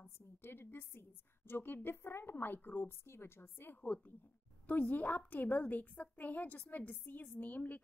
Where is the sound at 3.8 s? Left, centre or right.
Left.